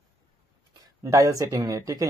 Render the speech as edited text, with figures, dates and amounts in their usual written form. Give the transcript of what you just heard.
Dial setting में, ठीक है।